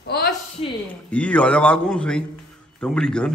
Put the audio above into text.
Oxi! Ih, olha a bagunça, hein? Tão brigando.